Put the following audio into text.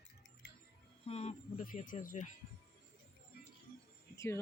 Ha, burada fiyatı yazıyor. 200.